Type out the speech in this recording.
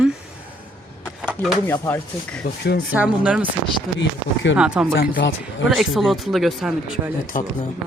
Yorum yap artık. Bakıyorum şu an. Sen bunları mı seçtin? Hayır, bakıyorum. Ha, tamam, bakıyorsun. Sen rahat Burada araştır diye. Axolotl'ı da göstermedik şöyle. Ne tatlı.